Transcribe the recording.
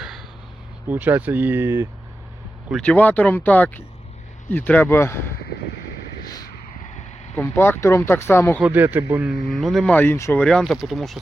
Получається, і культиватором так, і треба компактором так само ходити, бо, ну, немає іншого варіанту, тому що.